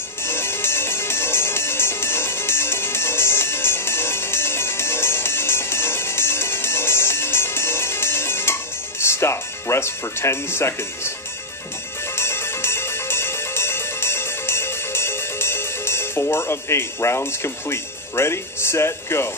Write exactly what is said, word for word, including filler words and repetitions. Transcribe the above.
Stop. Rest for ten seconds. Four of eight rounds complete. Ready, set, go.